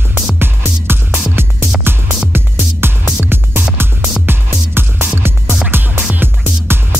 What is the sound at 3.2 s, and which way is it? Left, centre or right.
Music, right.